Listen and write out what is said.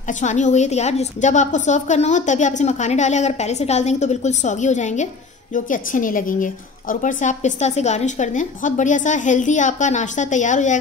अछवानी हो गई है तैयार। जब आपको सर्व करना हो तभी आप इसे मखाने डालें, अगर पहले से डाल देंगे तो बिल्कुल सॉगी हो जाएंगे, जो कि अच्छे नहीं लगेंगे। और ऊपर से आप पिस्ता से गार्निश कर दें। बहुत बढ़िया सा हेल्दी आपका नाश्ता तैयार हो जाएगा।